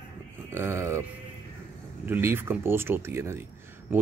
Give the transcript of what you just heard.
जो leaf compost होती है ना जी, वो।